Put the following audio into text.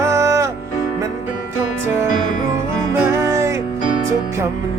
มันเป็นของเธอรู้ไหม ทุกคำมัน